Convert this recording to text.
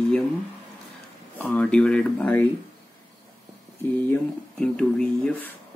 Em divided by Em into Vf.